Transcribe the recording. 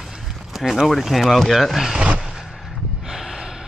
Ain't nobody came out yet.